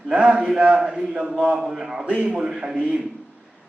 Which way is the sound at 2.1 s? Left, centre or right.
Centre.